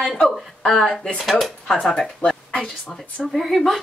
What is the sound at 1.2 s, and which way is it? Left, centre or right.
Speech, centre.